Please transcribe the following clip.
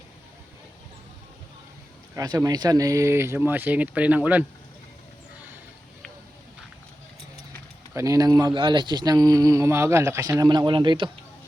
Kaso minsan eh sumasingit pa rin ang ulan. Kaninang mag alas 10 ng umaga, lakas na naman ang ulan rito.